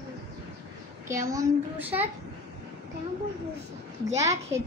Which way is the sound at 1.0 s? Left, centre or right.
Centre.